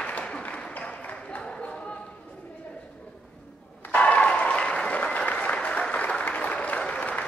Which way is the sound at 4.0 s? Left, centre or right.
Left.